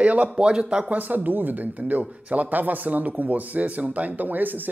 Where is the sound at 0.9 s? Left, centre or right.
Right.